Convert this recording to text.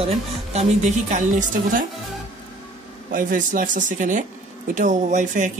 করেন। তা আমি দেখি কালি লিনাক্সটা কোথায়, ওয়াইফাই স্ল্যাক্স আছে এখানে, ওইটা ওয়াইফাই একই।